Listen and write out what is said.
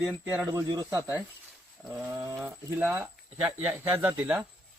13 007 आहे. हिला ह्या जातीला.